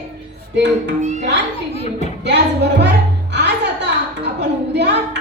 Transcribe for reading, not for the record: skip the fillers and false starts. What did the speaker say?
ते क्रांतीवीर. त्याचबरोबर आज आता आपण उद्या.